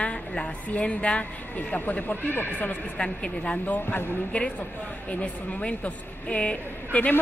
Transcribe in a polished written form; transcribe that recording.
La hacienda y el campo deportivo, que son los que están generando algún ingreso en estos momentos. Tenemos